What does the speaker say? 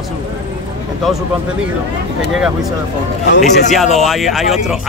En todo su contenido y que llegue a juicio de fondo. Licenciado, hay otro.